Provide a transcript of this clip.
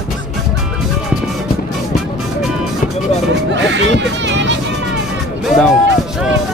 Daw.